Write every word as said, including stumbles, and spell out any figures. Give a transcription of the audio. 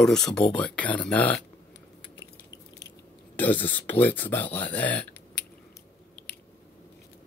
Noticeable, but kind of not. Does the splits about like that.